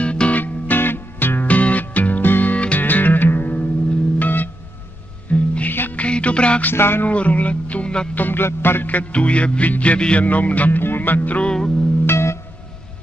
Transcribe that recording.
Nějakej dobrák stáhnul roletu, na tomhle parketu je vidět jenom na půl metru.